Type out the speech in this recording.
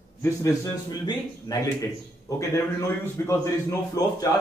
This resistance will be neglected. Okay, there will be no use because there is no flow of charge.